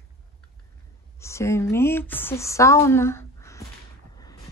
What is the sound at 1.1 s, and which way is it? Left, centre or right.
Speech, centre.